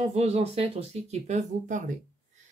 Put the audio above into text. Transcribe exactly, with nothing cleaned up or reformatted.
Vos ancêtres aussi qui peuvent vous parler.